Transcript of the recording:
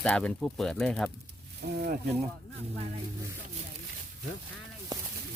ตาเป็นผู้เปิดเลยครับ เออเห็นไหม